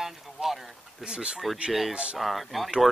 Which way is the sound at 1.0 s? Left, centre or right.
Centre.